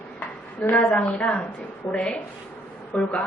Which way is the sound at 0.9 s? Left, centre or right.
Centre.